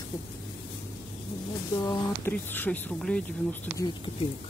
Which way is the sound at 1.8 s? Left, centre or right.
Centre.